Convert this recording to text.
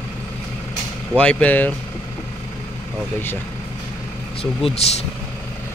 Wiper. Okay siya. So goods.